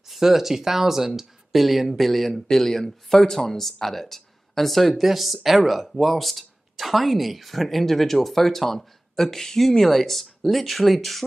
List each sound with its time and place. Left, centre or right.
0.0 s speech: centre